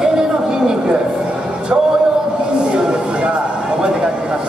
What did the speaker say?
け根の筋肉、腸腰筋っていうんですが、覚えて帰ってきましょう。